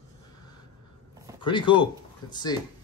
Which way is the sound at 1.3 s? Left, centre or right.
Centre.